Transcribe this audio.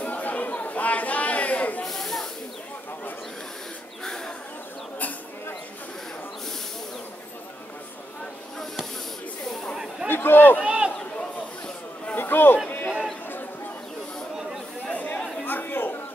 Dai, dai! Nico! Nico!